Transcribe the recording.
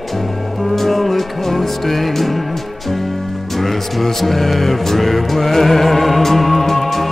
Roller coasting, Christmas everywhere.